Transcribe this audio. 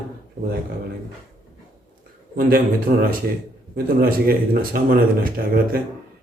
ಶುಭದಾಯಕ ಆಗಲಿ. ಮುಂದೆ ಮಿಥುನ ರಾಶಿ. ಮಿಥುನ ರಾಶಿಗೆ ಇದನ್ನು ಸಾಮಾನ್ಯ ದಿನ ಅಷ್ಟೇ ಆಗಿರುತ್ತೆ.